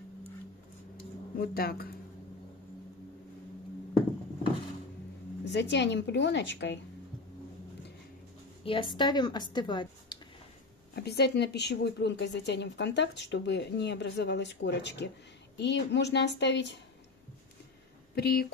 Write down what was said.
Вот так. Затянем пленочкой и оставим остывать. Обязательно пищевой пленкой затянем в контакт, чтобы не образовалось корочки. И можно оставить при